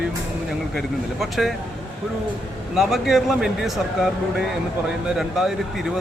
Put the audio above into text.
ഞങ്ങൾ കരുതുന്നില്ല. പക്ഷേ ഒരു നവകേരളം NDA സർക്കാരിലൂടെ എന്ന് പറയുന്ന 2020.